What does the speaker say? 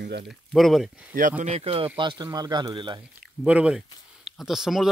झाले. बरोबर आहे. यातून एक 5 टन माल घालवलेला आहे. बरोबर आहे. आता समोर.